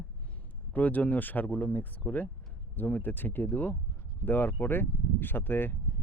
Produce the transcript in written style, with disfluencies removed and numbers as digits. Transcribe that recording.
প্রয়োজনীয় সারগুলো মিক্স করে জমিতে ছিটিয়ে দেব। দেওয়ার পরে সাথে